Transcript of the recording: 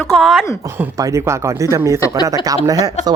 ทุกคน โอ้ไปดีกว่าก่อนที่จะมีโศกนาฏกรรมนะฮะส